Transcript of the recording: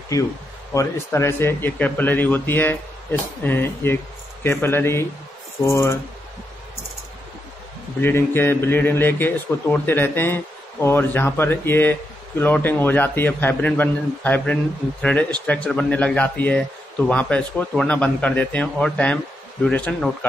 Tube. और इस तरह से ये कैपिलरी होती है। ये कैपिलरी को ब्लीडिंग लेके इसको तोड़ते रहते हैं और जहाँ पर ये क्लॉटिंग हो जाती है, fibrin thread structure बनने लग जाती है, तो वहाँ पर इसको तोड़ना बंद कर देते हैं और time duration note कर।